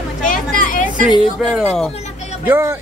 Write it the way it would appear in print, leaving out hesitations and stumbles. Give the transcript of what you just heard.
Esta Sí, pero yo.